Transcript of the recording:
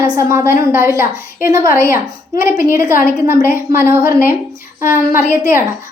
മനസമാധാനം ഉണ്ടാവില്ല എന്ന് പറയാം. ഇങ്ങനെ പിന്നീട് കാണിക്കുന്ന നമ്മുടെ മനോഹറിനെ മറിയത്തെയാണ്.